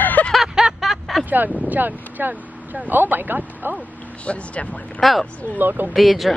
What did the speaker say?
Chug, chug, chug, chug. Oh my god. Oh. She's definitely the Oh. Local. The